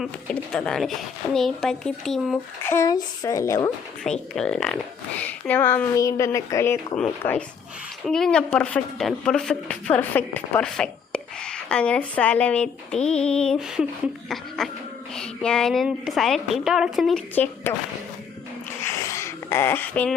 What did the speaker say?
എടുത്തതാണ്. പിന്നെ പകുതി മുക്കാൽ സ്ഥലവും സൈക്കിളിലാണ്. പിന്നെ മാമ വീണ്ടും എന്നെ കളിയാക്കും ഗൈസ്. എങ്കിലും ഞാൻ പെർഫെക്റ്റാണ്, perfect perfect perfect. അങ്ങനെ സ്ഥലമെത്തി. ഞാൻ സ്ഥലം എത്തിയിട്ട് അവിടെ ചെന്നിരിക്കട്ടോ. പിന്നെ.